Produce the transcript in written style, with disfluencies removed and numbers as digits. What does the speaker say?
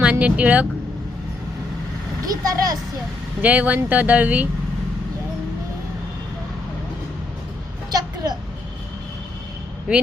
Lokmanya Tilak. Gita रहस्य. जयवंत दळवी. चक्र.